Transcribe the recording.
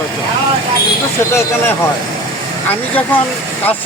কিন্তু সেটা এখানে হয়। আমি যখন কাজ।